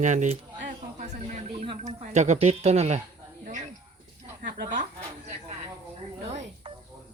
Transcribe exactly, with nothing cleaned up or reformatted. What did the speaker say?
ญาณดี เออของควายสัญญาณดีหอมของควาย เจ้ากระปิดตัวนั้นแหละ โดยหับแล้วบ่ โดย